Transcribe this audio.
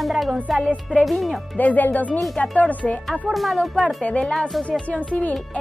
González Treviño. Desde el 2014 ha formado parte de la Asociación Civil.